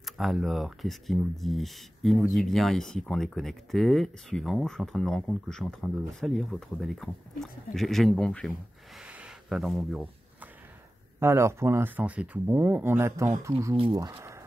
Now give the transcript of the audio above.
Alors, qu'est-ce qu'il nous dit? Il nous dit bien ici qu'on est connecté. Suivant, je suis en train de me rendre compte que je suis en train de salir votre bel écran. J'ai une bombe chez moi, enfin dans mon bureau. Alors, pour l'instant, c'est tout bon. On attend toujours.